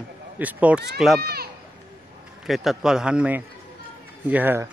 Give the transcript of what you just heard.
Sports club के तत्वाधान में यह।